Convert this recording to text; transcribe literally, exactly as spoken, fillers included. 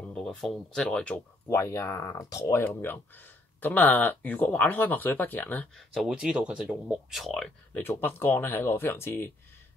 到嘅楓木，即係攞嚟做櫃啊、台啊咁樣。咁啊，如果玩開墨水筆嘅人咧，就會知道其實用木材嚟做筆桿咧係一個非常之